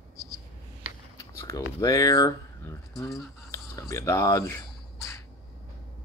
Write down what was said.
Let's go there. It's going to be a dodge.